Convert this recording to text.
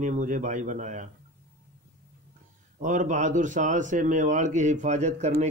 ने मुझे भाई बनाया और बहादुर शाह से मेवाड़ की हिफाजत करने।